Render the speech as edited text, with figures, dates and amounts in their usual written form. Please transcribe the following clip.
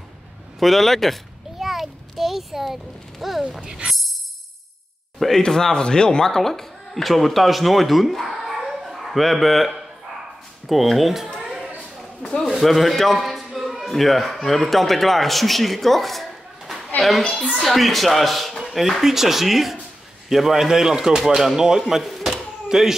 Vond je dat lekker? Ja, deze. We eten vanavond heel makkelijk. Iets wat we thuis nooit doen. We hebben... Ik hoor een hond. We hebben kant-en-klare sushi gekocht. En pizza's. En die pizza's hier, die hebben wij in Nederland, kopen wij daar nooit. Maar deze.